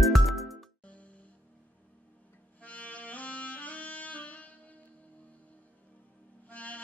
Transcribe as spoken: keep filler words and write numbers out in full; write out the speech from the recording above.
(no speech)